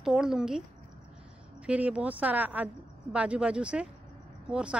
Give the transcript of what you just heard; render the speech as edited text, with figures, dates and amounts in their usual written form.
तोड़ लूँगी, फिर ये बहुत सारा बाजू बाजू से और।